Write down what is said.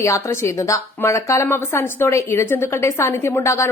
യാത്ര ചെയ്യുന്നത്. മഴക്കാലം അവസാനിച്ചതോടെ ഇഴജന്തുക്കളുടെ സാന്നിധ്യമുണ്ടാകാനുള്ള